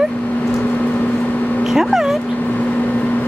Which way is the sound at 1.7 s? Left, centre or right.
Centre.